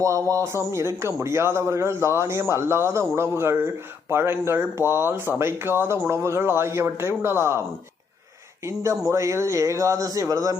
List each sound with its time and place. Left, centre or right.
0.0 s speech: right
8.6 s speech: right